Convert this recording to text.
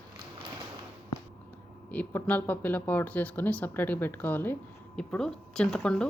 ఈ పుట్నాల పప్పు ఇలా పౌడర్ చేసుకొని సపరేట్గా పెట్టుకోవాలి. ఇప్పుడు చింతపండు.